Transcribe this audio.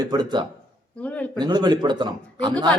വെളിപ്പെടുത്തുക, നിങ്ങൾ വെളിപ്പെടുത്തണം.